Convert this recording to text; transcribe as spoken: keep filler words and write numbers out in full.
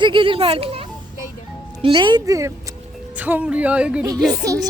Gelir belki. Lady. Lady. Tam rüyaya göre bir isim.